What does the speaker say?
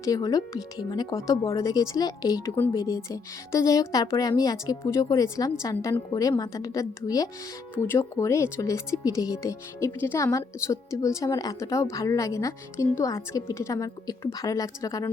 হলো পিঠে, মানে কত বড় দেখেছিলে, এইটুকুন বেরিয়েছে। তো যাই হোক, তারপরে আমি আজকে পুজো করেছিলাম, চান টান করে মাথা টাটা ধুয়ে পুজো করে চলে এসেছি পিঠে খেতে। এই পিঠেটা আমার সত্যি বলছি আমার এতটাও ভালো লাগে না, কিন্তু আজকে পিঠেটা আমার একটু ভালো লাগছিলো, কারণ।